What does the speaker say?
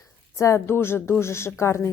Це дуже-дуже шикарний.